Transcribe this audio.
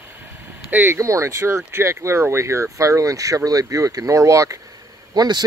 Hey, good morning, sir. Jack Laraway here at Firelands Chevrolet Buick in Norwalk. Wanted to say